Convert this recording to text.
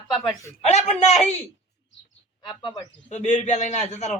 આપવા પડશે. અરે પણ નહીં. આપવા પડશે. તો 2 રૂપિયા લઈને આ જતા રહો.